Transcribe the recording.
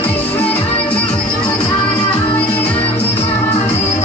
Vishwanath.